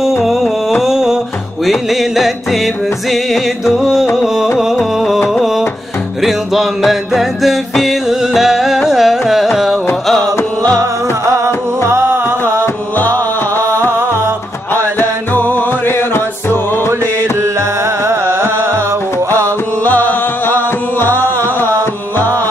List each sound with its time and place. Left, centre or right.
0.2 s music: centre
10.8 s music: right
12.9 s music: left
17.4 s music: right
19.8 s music: left